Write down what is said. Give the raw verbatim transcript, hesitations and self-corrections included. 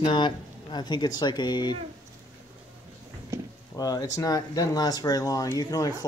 Not, I think it's like a, well, it's not, it doesn't last very long. You can only